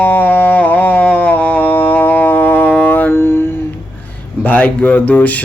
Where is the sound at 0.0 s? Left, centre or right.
Left.